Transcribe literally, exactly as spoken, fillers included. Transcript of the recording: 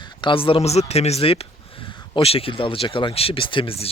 Kazlarımızı temizleyip o şekilde alacak alan kişi, biz temizleyeceğiz.